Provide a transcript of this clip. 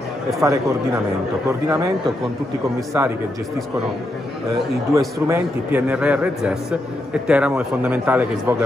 E fare coordinamento con tutti i commissari che gestiscono i due strumenti, PNRR e ZES, e Teramo è fondamentale che svolga.